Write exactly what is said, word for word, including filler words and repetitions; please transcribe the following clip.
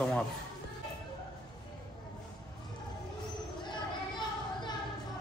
आप।